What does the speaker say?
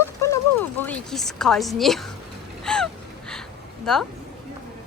Тут по-любому були якісь казні. Да?